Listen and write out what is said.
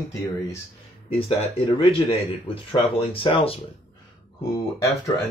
Theories is that it originated with traveling salesmen who, after a